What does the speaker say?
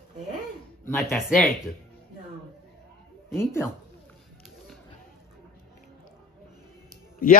É? Mas tá certo? Não. Então. E